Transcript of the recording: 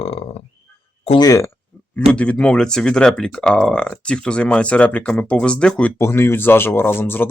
Коли люди відмовляться від реплік, а ті, хто займається репліками, повиздихують, погниють заживо разом з.